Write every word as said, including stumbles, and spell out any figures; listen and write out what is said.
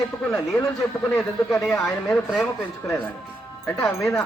చెప్పుకున్న లీలలు చెప్పుకునేది ఎందుకని? ఆయన మీద ప్రేమ పెంచుకునేదానికి. అంటే ఆయన మీద.